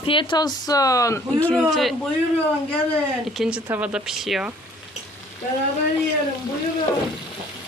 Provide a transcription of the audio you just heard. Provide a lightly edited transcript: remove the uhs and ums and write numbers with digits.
Afiyet olsun. Buyurun, buyurun gelin. İkinci tavada pişiyor. Beraber yiyelim, buyurun.